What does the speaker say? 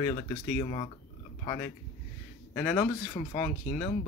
Really like the Stygimoloch Apothic. And I know this is from Fallen Kingdom,